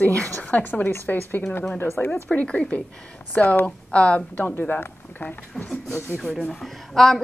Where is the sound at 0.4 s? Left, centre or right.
Left.